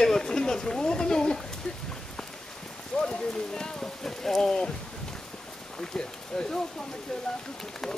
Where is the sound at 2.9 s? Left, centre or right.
Centre.